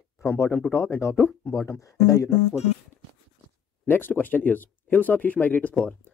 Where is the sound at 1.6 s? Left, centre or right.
Left.